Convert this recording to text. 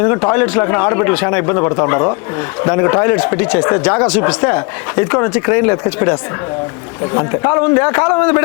ఎందుకంటే టాయిలెట్స్ లేకుండా ఆడబిడ్డలు చాలా ఇబ్బంది పడుతూ ఉన్నారు. దానికి టాయిలెట్స్ పెట్టించేస్తే జాగా చూపిస్తే ఎత్తుకొని వచ్చి క్రెయిన్లు ఎత్తుకొచ్చి పెట్టేస్తాం అంతే. కాలం ఉంది, ఆ కాలం మీద.